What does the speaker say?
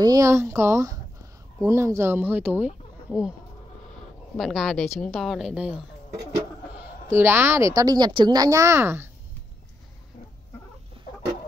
Có 4-5 giờ mà hơi tối. Bạn gà để trứng to lại đây rồi. Từ đã, để tao đi nhặt trứng đã nhá.